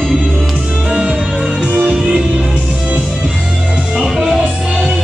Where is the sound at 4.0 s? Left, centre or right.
Centre.